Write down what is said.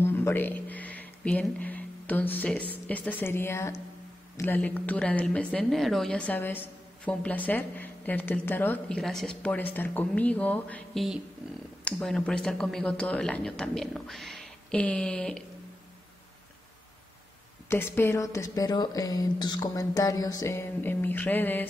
Hombre. Bien, entonces esta sería la lectura del mes de enero. Ya sabes, fue un placer leerte el tarot y gracias por estar conmigo y, bueno, por estar conmigo todo el año también, ¿no? Te espero en tus comentarios en mis redes.